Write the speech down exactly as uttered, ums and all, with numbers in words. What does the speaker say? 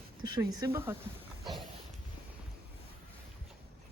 Ти що, їси багато?